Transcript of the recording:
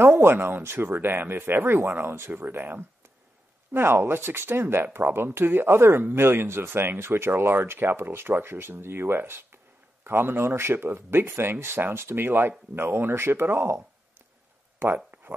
No one owns Hoover Dam if everyone owns Hoover Dam. Now, let's extend that problem to the other millions of things which are large capital structures in the U.S. Common ownership of big things sounds to me like no ownership at all. But what